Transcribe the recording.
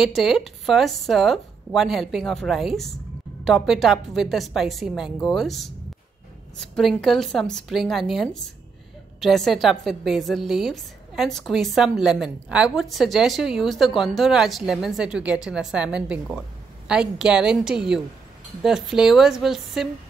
Plate it. First serve one helping of rice. Top it up with the spicy mangoes. Sprinkle some spring onions. Dress it up with basil leaves and squeeze some lemon. I would suggest you use the Gondhoraj lemons that you get in Assam and Bengal. I guarantee you, the flavors will